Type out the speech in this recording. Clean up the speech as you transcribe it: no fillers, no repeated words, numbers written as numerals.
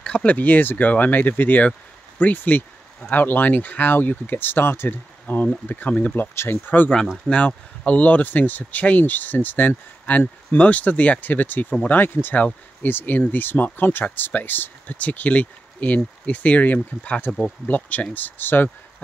A couple of years ago, I made a video briefly outlining how you could get started on becoming a blockchain programmer. Now, a lot of things have changed since then, and most of the activity, from what I can tell, is in the smart contract space, particularly in Ethereum compatible blockchains. So